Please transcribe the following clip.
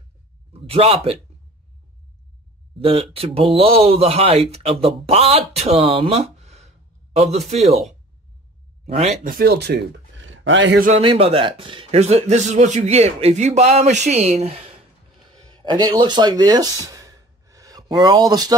Drop it to below the height of the bottom of the fill, right? The fill tube. All right, here's what I mean by that. This is what you get. If you buy a machine and it looks like this, where all the stuff